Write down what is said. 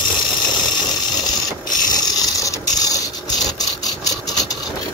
(no speech)